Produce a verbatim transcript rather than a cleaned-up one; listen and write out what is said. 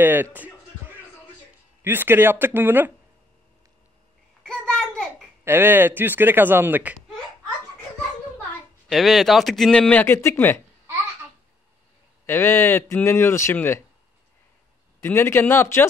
Evet. yüz kere yaptık mı bunu? Kazandık. Evet, yüz kere kazandık. Hı? Artık kazandım ben. Evet, artık dinlenmeyi hak ettik mi? Evet. Evet, dinleniyoruz şimdi. Dinlenirken ne yapacağız?